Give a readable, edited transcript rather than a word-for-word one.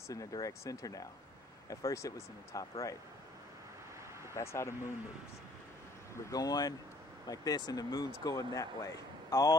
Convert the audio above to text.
It's in the direct center now. At first it was in the top right. But that's how the moon moves. We're going like this and the moon's going that way. All